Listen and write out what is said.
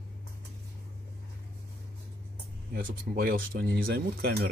Я, собственно, боялся, что они не займут камеры.